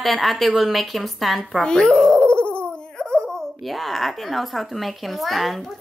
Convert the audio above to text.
Then Ate will make him stand properly. No, no. Yeah, Ate knows how to make him stand.